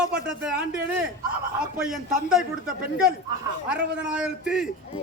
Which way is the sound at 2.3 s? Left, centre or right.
Centre.